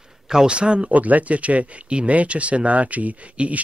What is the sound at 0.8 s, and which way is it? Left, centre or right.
Speech, right.